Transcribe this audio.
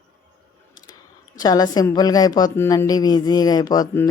చాలా సింపుల్గా అయిపోతుందండి, ఈజీగా అయిపోతుంది.